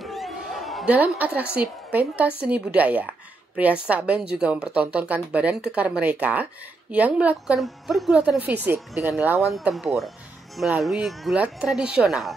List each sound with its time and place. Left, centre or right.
0.0 s a sound: centre
0.8 s a woman's voice: right
7.5 s speech: centre
8.4 s a woman's voice: right
9.4 s speech: centre
11.3 s speech: centre